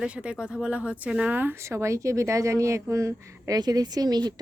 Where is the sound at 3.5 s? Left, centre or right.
Right.